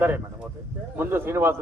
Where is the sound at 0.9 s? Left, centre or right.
Right.